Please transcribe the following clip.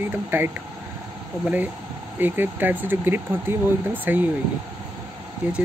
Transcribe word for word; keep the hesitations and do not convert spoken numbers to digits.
एकदम टाइट और मतलब एक टाइप से जो ग्रिप होती है वो एकदम सही होएगी। ये चीज़।